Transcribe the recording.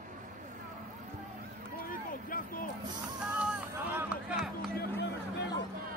Той идва отдясно! Идва отдясно, вие поемаш него!